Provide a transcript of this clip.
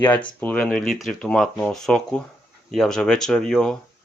5,5 літрів томатного соку. Я вже вичавив його.